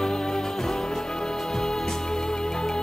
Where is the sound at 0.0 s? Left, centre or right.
Centre.